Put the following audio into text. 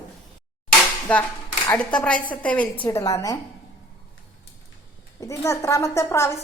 ഇതാ അടുത്ത പ്രാവശ്യത്തെ വലിച്ചിടലാന്നേ. ഇതിന്ന് എത്രാമത്തെ പ്രാവശ്യം?